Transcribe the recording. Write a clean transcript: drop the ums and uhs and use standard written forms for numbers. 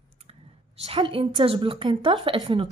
شحال الإنتاج بالقنطار في؟